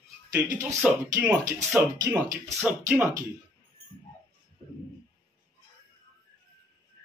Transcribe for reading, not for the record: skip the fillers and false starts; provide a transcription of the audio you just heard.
तेरी तो सबकी माँ की, सबकी माँ की, सबकी माँ की।